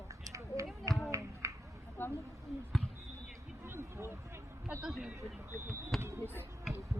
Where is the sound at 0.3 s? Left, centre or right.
Right.